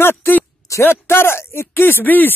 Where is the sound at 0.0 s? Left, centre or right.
Left.